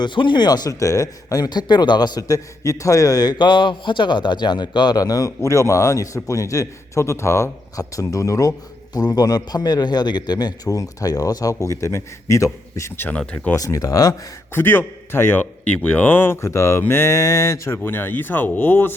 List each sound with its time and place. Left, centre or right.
0.0 s speech: left
5.4 s a man's voice: left
13.0 s speech: left
13.6 s a man's voice: left
14.5 s speech: left
17.8 s speech: left